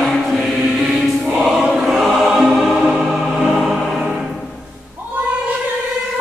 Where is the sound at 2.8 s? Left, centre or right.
Centre.